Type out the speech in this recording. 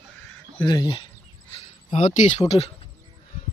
ये देखिए यहाँ 30 फुट।